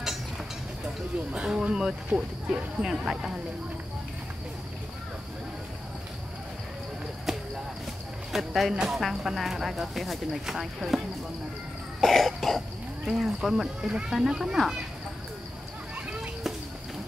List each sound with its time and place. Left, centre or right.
1.3 s speech: centre
7.3 s basketball bounce: centre
8.3 s speech: centre
12.0 s cough: centre
13.0 s speech: centre
13.8 s speech: centre